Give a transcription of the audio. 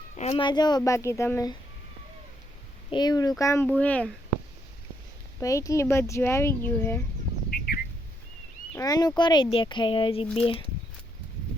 આમાં જુઓ બાકી તમે, એવડું કાંબુ હે, પણ એટલી બધું આવી ગયું હે. આનું કરી દેખાય હજી બે.